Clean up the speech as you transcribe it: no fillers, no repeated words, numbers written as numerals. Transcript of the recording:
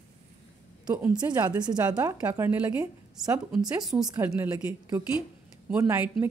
तो उनसे ज़्यादा से ज़्यादा क्या करने लगे, सब उनसे शूज़ खरीदने लगे, क्योंकि वो नाइट में।